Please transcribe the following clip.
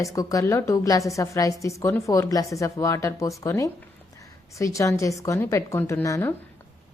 Rice కుక్కర్లో 2 glasses of rice తీసుకొని 4 glasses of water పోసుకొని స్విచ్ ఆన్ చేసుకొని పెట్టుకుంటున్నాను.